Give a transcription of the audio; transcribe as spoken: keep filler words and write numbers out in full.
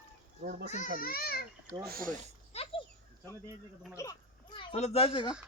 Road बसून खाली तेवढं पुढे. चलत यायचं का तुम्हाला? चलत जायचंय का?